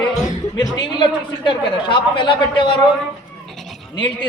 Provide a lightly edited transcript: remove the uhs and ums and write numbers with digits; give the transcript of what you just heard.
మీరు టీవీలో చూసింటారు కదా, శాపం ఎలా పెట్టేవారు? నీళ్ళు.